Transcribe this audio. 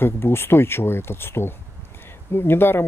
Как бы устойчиво этот стол. Ну, недаром.